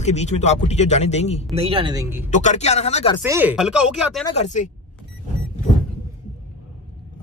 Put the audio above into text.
के बीच में तो आपको टीचर जाने देंगी? नहीं जाने देंगी। तो करके आना था ना घर से, हल्का होके आते हैं ना घर से।